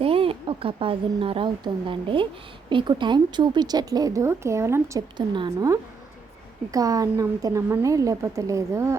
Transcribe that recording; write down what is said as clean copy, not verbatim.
ఒక 10:30 అవుతుందండి. మీకు టైం చూపించట్లేదు, కేవలం చెప్తున్నాను. ఇంకా నమ్మితే నమ్మని, లేకపోతే లేదు.